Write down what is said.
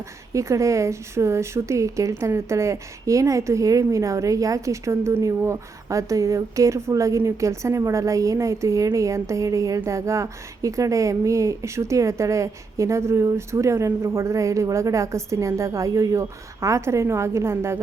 ಈ ಕಡೆ ಶ್ರುತಿ ಕೇಳ್ತಾನೆ ಇರ್ತಾಳೆ, ಏನಾಯಿತು ಹೇಳಿ ಮೀನಾ ಅವರೇ, ಯಾಕೆ ಇಷ್ಟೊಂದು ನೀವು ಅದು ಕೇರ್ಫುಲ್ಲಾಗಿ ನೀವು ಕೆಲಸನೇ ಮಾಡಲ್ಲ, ಏನಾಯಿತು ಹೇಳಿ ಅಂತ ಹೇಳಿ ಹೇಳಿದಾಗ ಈ ಕಡೆ ಶ್ರುತಿ ಹೇಳ್ತಾಳೆ, ಏನಾದರೂ ಸೂರ್ಯ ಅವ್ರೇನಾದರೂ ಹೊಡೆದ್ರೆ ಹೇಳಿ ಒಳಗಡೆ ಹಾಕಿಸ್ತೀನಿ ಅಂದಾಗ, ಅಯ್ಯೋಯ್ಯೋ ಆ ಥರ ಏನೂ ಆಗಿಲ್ಲ ಅಂದಾಗ.